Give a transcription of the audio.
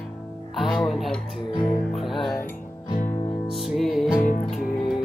I won't have to cry, sweet.